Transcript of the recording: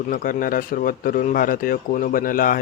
पूर्ण करणारा सर्वात तरुण भारतीय कोण बनला आहे?